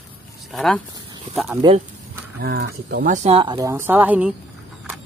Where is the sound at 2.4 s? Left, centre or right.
Right; by 4.3 s centre.